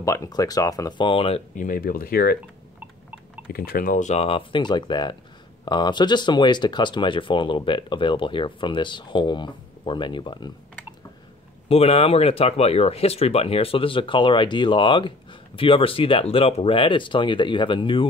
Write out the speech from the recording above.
Button clicks off on the phone. You may be able to hear it. You can turn those off, things like that. So just some ways to customize your phone a little bit available here from this home or menu button. Moving on, we're going to talk about your history button here. So this is a CallerID log. If you ever see that lit up red, it's telling you that you have a new